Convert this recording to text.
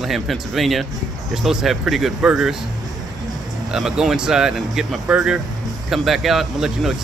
Bethlehem, Pennsylvania. They're supposed to have pretty good burgers. I'm gonna go inside and get my burger, come back out. I'm gonna let you know.